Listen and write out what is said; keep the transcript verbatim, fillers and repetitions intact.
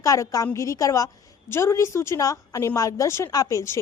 કારક કામગીરી કરવા જરૂરી સૂચના અને માર્ગદર્શન આપેલ છે.